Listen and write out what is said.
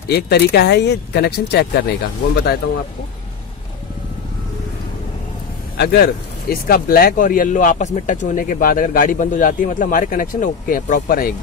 एक तरीका है ये कनेक्शन चेक करने का, वो मैं बताता हूँ आपको। अगर इसका ब्लैक और येलो आपस में टच होने के बाद अगर गाड़ी बंद हो जाती है, मतलब हमारे कनेक्शन ओके है, प्रॉपर है।